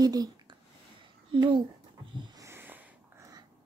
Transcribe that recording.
No.